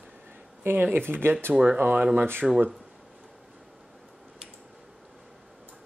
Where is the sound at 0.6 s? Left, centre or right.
Right.